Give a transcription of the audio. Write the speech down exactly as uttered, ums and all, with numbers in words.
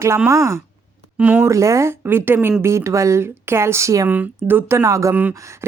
பார்க்கலாமா? மோரில் vitamin B twelve, calcium, துத்தநாகம்.